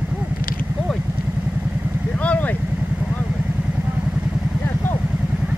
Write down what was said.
Go. Go. All the way. All the way. Yeah, go.